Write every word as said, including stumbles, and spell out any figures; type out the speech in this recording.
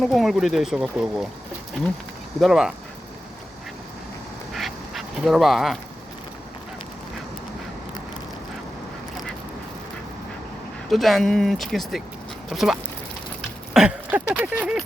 손오공 얼굴이 돼 있어갖고 요거. 응? 기다려봐. 기다려봐. 짜잔, 치킨 스틱 잡숴봐.